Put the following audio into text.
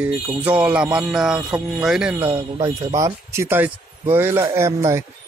Cũng do làm ăn không ấy nên là cũng đành phải bán, chia tay với lại em này.